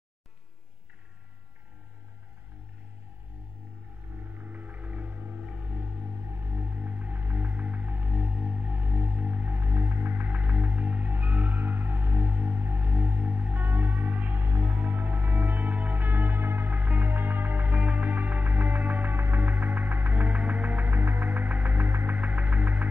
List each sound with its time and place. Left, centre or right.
4.4 s music: right
5.5 s music: centre
6.3 s music: right
14.8 s music: right